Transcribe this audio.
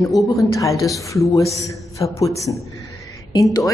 Oberen Teil des Flurs verputzen. In